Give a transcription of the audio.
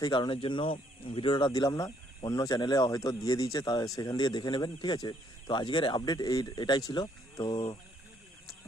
সেই কারণের জন্য ভিডিওটা দিলাম না, অন্য চ্যানেলে হয়তো দিয়ে দিয়েছে, তা সেখান দিয়ে দেখে নেবেন, ঠিক আছে। তো আজকের আপডেট এটাই ছিল। তো।